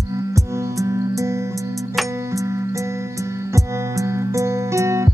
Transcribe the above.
(no speech)